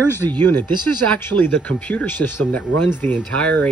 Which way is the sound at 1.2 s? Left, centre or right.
Left.